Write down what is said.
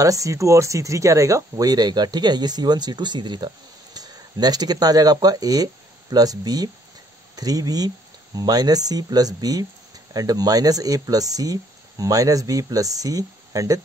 C2 और C3 क्या रहेगा, वही रहेगा, ठीक है। ये C1 C2 C3 था। नेक्स्ट कितना आ जाएगा आपका a plus b 3b minus c plus b and minus a plus c minus b plus c and।